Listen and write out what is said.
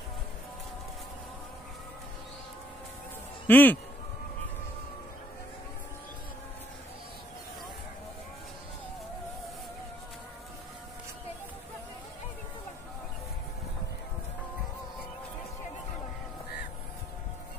হুম।